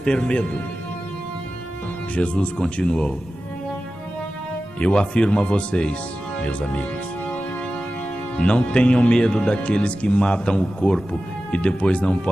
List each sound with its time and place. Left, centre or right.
0.0 s speech: centre
2.1 s speech: left
4.7 s speech: left
8.4 s speech: left